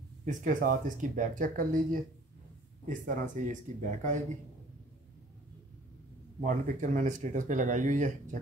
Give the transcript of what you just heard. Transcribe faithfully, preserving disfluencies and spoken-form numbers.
इसके साथ इसकी बैक चेक कर लीजिए, इस तरह से ये इसकी बैक आएगी। मॉडल पिक्चर मैंने स्टेटस पे लगाई हुई है, चेक।